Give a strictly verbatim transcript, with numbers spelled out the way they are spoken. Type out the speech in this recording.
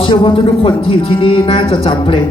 เชื่อว่าทุกๆคนที่อยู่ที่นี่น่าจะจำเพลง